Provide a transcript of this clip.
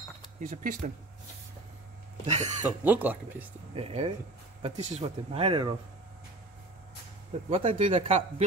He's a piston. Doesn't look like a piston. Yeah, but this is what they're made out of. But what they do, they cut.